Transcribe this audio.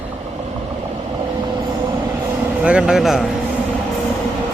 കണ്ട കണ്ട.